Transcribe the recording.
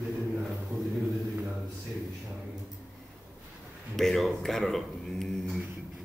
Determinado, contenido determinado del 16 arriba. Pero, claro,